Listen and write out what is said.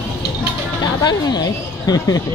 ចាក់ទៅហ្នឹងហើយ។